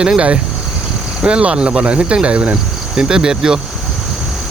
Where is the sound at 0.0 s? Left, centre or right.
Centre.